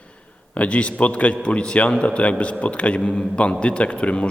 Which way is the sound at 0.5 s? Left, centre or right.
Left.